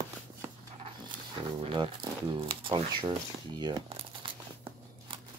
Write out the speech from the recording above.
so not to puncture the.